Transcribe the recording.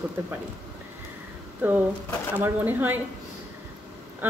করতে পারি। তো আমার মনে হয়।